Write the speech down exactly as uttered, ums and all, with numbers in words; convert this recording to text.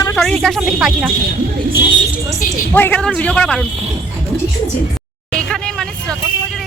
আমরা ট্রলি দেখতে আসলাম, দেখি পাই কিনা। ও, এখানে তোমার ভিডিও করা বারণ। এখানে মানে কক্সবাজারে।